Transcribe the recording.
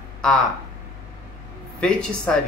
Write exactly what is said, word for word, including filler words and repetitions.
A feitiçaria.